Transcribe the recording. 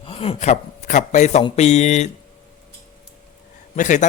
ขับไป2 ปี ไม่เคยตั้ง